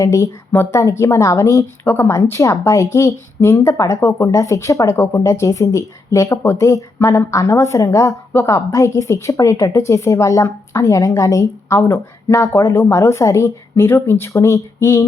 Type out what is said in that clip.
అండి. మొత్తానికి మన అవని ఒక మంచి అబ్బాయికి నింద పడకోకుండా శిక్ష పడుకోకుండా చేసింది. లేకపోతే మనం అనవసరంగా ఒక అబ్బాయికి శిక్ష పడేటట్టు చేసేవాళ్ళం అని అనగానే, అవును, నా కోడలు మరోసారి నిరూపించుకుని ఈ